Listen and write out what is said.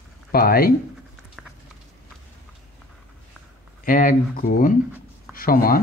পাই এক গুণ সমান।